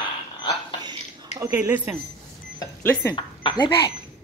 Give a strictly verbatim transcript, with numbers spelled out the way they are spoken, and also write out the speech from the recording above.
Okay, listen. Listen. Lay back.